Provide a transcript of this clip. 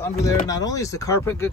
Under there, not only is the carpet